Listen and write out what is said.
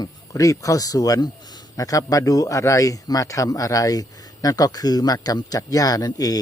รีบเข้าสวนนะครับ มาดูอะไรมาทำอะไร นั่นก็คือมากำจัดหญ้านั่นเอง